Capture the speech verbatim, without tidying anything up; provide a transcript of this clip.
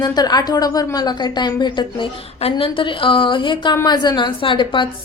नंतर आठवडाभर मला काही टाईम भेटत नाही. आणि नंतर हे काम माझं ना साडेपाच.